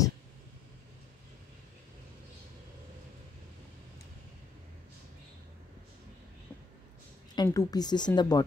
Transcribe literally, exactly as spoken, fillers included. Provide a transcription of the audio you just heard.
And two pieces in the bottom.